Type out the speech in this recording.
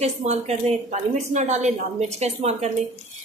इस्तेमाल कर लें, काली मिर्च ना डालें, लाल मिर्च का इस्तेमाल कर लें।